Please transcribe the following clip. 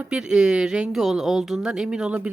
Bir rengi olduğundan emin olabilirsiniz.